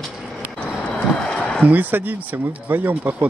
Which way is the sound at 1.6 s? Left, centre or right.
Right.